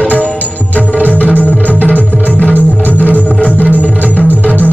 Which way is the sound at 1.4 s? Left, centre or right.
Right.